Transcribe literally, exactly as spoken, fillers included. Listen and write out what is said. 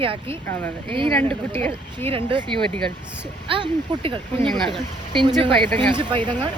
ആക്കി. അതെ അതെ. ഈ രണ്ട് കുട്ടികൾ, ഈ രണ്ട് യുവതികൾ, ആ കുട്ടികൾ, കുഞ്ഞുങ്ങൾ, പിഞ്ചു പൈതങ്ങൾ. പിഞ്ചു പൈതങ്ങൾ.